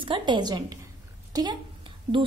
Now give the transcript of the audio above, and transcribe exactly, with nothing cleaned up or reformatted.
इसका टेजेंट, ठीक है।